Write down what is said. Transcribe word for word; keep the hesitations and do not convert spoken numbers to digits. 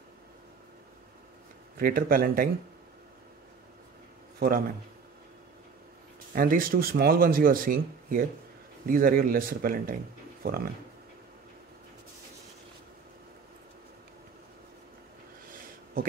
Greater palatine foramen. And these two small ones you are seeing here, these are your lesser palatine foramen. Okay.